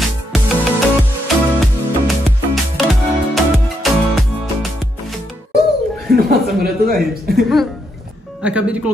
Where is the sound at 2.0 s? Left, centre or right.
Centre.